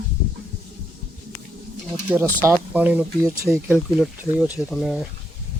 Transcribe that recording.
અત્યારે 7 પાણીનો પીએચ છે એ કેલ્ક્યુલેટ થયો છે. તમે.